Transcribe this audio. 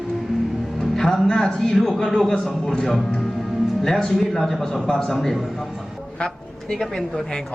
ทำหน้าที่ลูกก็ลูกก็สมบูรณ์โยม แล้วชีวิตเราจะประสบความสำเร็จ ครับ นี่ก็เป็นตัวแทนของ